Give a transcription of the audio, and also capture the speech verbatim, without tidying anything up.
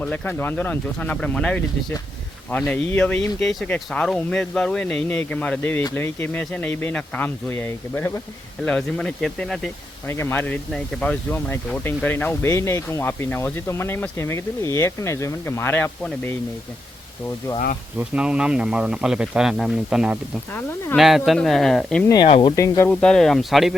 લખાણ વાંધો ના, જોશાને આપણે મનાવી લીધી છે. અને એ હવે એમ કહે છે કે એક સારો ઉમેદવાર હોય ને એને કે મારે દેવી, એટલે એ કે મેં છે ને એ બેના કામ જોયા એ કે બરાબર. એટલે હજી મને કહેતી નથી, પણ એ કે મારી રીતના એ કે ભાવેશ જો હમણાં કે વોટિંગ કરીને આવું, બે ને કે હું આપીને આવું. હજી તો મને એમ જ કે મેં કીધું એકને જોઈ, મને કે મારે આપવો ને બે ને કે. તો જો આ જોશનાનું નામ ને મારું નામ, અલે ભાઈ તારા નામની તને આપી દઉં. હાલો ને. ના તને એમ નહીં, આ વોટિંગ કરવું તારે આમ સાડી.